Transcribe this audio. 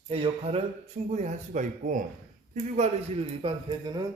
역할을 충분히 할 수가 있고, 피부관리실 일반 베드는